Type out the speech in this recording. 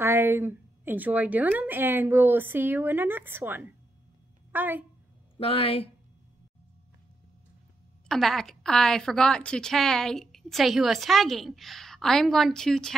I enjoy doing them, and we'll see you in the next one. Bye. Bye. I'm back. I forgot to say who I was tagging. I am going to tag.